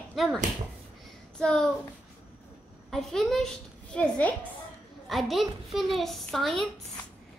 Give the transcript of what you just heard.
Never mind. So I finished physics. I didn't finish science.